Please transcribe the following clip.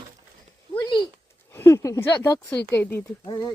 જો દક્ષુએ કહી દીધું.